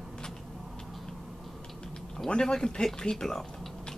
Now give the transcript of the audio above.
I wonder if I can pick people up.